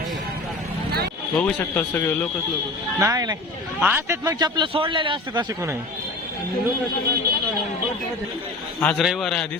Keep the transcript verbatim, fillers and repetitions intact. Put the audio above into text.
बघू शकता सगळे लोकच लोक. नाही नाही असतात मग चपला सोडलेले असतात असे कोणी. आज रविवार आहे आधी.